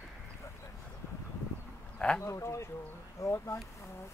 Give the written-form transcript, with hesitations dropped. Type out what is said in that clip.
Huh? All right, mate.